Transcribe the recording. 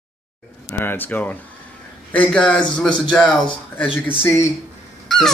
All right, it's going. Hey guys, it's Mr. Giles. As you can see, this